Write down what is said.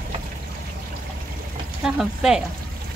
它很废啊。